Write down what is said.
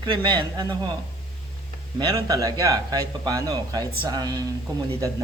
Krimen, ano ho? Meron talaga kahit papano, kahit saang komunidad.